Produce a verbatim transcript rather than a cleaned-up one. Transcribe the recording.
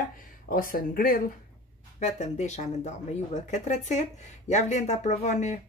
Ose në grill, vetëm desha me nda me juve këtë recetë, ja vlen ta provoni.